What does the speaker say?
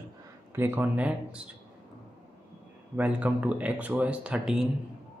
Click on next. Welcome to XOS 13.